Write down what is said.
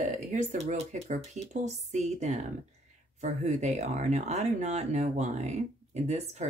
Here's the real kicker. People see them for who they are. Now, I do not know why this